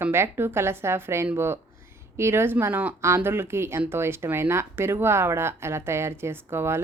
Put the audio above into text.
Welcome back to Colours of Rainbow. ఈరోజు మనం ఆంధ్రులకి ఎంతో ఇష్టమైన పెరుగు ఆవడ ఎలా తయారు చేసుకోవాలో.